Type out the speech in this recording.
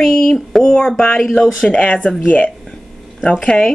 Cream or body lotion as of yet. Okay.